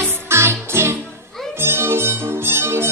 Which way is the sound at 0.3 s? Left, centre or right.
Right.